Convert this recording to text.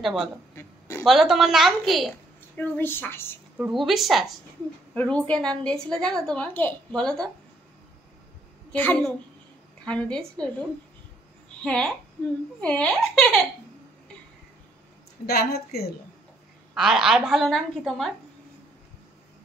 এটা বলো, বলো তোমার নাম কি? রু বিশ্বাস। রু বিশ্বাস। রু কে নাম দিয়েছিল জানো তোমার? কে? বলো তো কে? ঠানু। ঠানু দিয়েছিল রু? হ্যাঁ হ্যাঁ। ডান হাত কে হলো? আর আর ভালো নাম কি তোমার?